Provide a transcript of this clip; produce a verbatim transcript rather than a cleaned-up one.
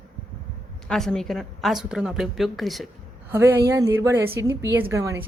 આ સમીકરણ, આ સૂત્રનો આપણે ઉપયોગ કરી શકીએ. હવે અહીંયા નિર્બળ એસિડની પીએચ ગણવાની છે.